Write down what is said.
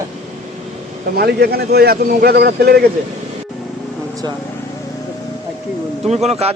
তা মালিক এখানে তো এত নোংরা টোংরা ফেলে রেখেছে। আচ্ছা, তুমি কোনো কাজ